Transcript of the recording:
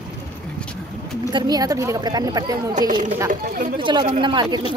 गर्मी है ना तो ढीले कपड़े पहनने पड़ते हैं, मुझे यही मिला। तो चलो अब हम ना मार्केट में।